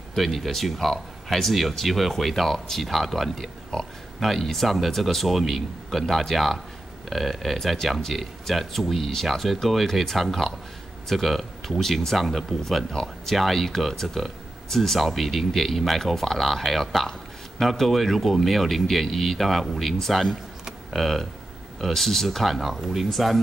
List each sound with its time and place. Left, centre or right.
0.1 s speech: centre
20.6 s a sound: centre
21.8 s speech: centre